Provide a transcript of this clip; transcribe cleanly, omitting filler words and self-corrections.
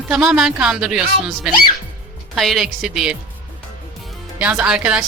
Tamamen kandırıyorsunuz beni. Hayır, eksi değil. Yalnız arkadaş.